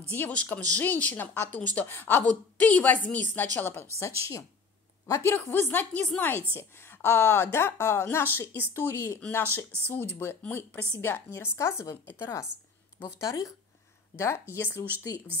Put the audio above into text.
Девушкам, женщинам о том, что а вот ты возьми сначала. Зачем? Во-первых, вы знать не знаете, наши истории, наши судьбы мы про себя не рассказываем, это раз. Во-вторых, да, если уж ты